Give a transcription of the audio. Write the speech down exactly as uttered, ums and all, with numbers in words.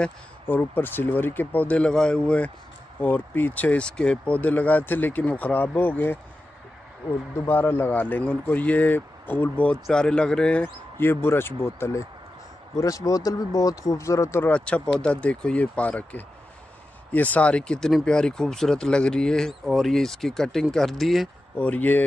और ऊपर सिल्वरी के पौधे लगाए हुए हैं और पीछे इसके पौधे लगाए थे लेकिन वो ख़राब हो गए और दोबारा लगा लेंगे उनको। ये फूल बहुत प्यारे लग रहे हैं। ये बुरश बोतल है, बुरश बोतल भी बहुत खूबसूरत और अच्छा पौधा। देखो ये पार्क है, ये सारी कितनी प्यारी खूबसूरत लग रही है। और ये इसकी कटिंग कर दी है और ये।